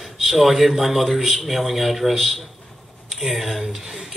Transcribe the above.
So I gave my mother's mailing address and